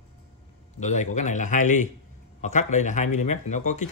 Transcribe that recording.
Độ dày của cái này là 2 ly. Họ khắc đây là 2 mm thì nó có kích.